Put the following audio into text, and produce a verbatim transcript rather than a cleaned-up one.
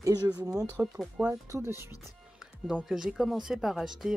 Et je vous montre pourquoi tout de suite. Donc j'ai commencé par acheter